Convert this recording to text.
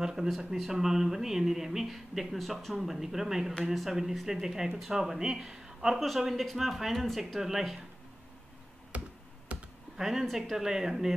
फर्कन सक्ने सम्भावना पनि यहाँनिर हामी देख्न सक्छौँ भन्ने कुरा माइक्रो फाइनेन्स सब इन्डेक्सले देखाएको छ भने अर्को सब इन्डेक्समा फाइनेन्स सेक्टरलाई हामीले।